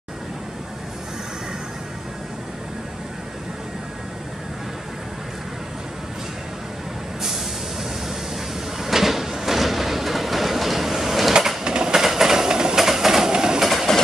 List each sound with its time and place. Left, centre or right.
8.8 s a sound: centre
11.3 s train: centre
13.6 s train: centre